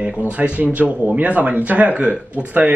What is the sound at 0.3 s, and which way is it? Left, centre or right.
Speech, right.